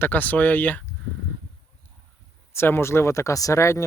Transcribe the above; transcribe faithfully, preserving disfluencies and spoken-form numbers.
Така соя є. Це, можливо, така середня.